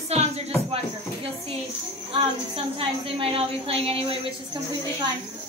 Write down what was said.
Songs are just one group. You'll see sometimes they might all be playing anyway, which is completely fine.